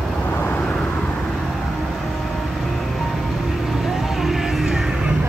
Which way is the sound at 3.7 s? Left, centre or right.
Centre.